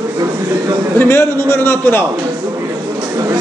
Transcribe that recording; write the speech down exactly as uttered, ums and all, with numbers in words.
Primeiro número natural.